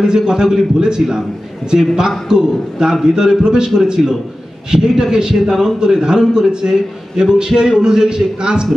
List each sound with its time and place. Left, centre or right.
0.0 s a man's voice: centre